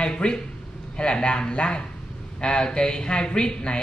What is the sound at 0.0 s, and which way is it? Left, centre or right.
Speech, left.